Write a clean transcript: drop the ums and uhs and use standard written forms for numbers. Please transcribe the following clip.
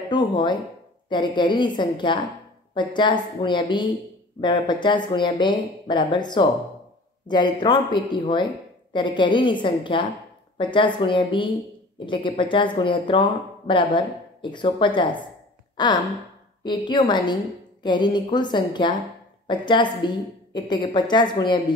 2 હોય ત્યારે કેરીની સંખ્યા 50 ગુણ્યા બી બરાબર 50 ગુણ્યા 2 બરાબર 100. જ્યારે ત્રણ પેટી હોય ત્યારે કેરીની સંખ્યા 50 ગુણ્યા બી એટલે કે 50 ગુણ્યા 3 બરાબર 150. આમ પેટીઓમાંની કેરીની કુલ સંખ્યા 50 બી એટલે કે 50 ગુણ્યા બી.